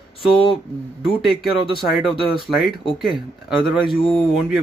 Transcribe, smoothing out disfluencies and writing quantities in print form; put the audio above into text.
So do take care of the side of the slide, okay, otherwise you won't be